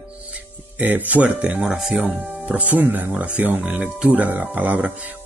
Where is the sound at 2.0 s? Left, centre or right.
Right.